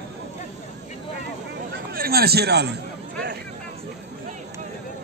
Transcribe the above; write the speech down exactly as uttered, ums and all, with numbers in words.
Bering mana Sherali.